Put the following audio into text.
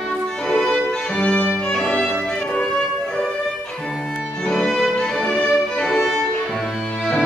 (no speech)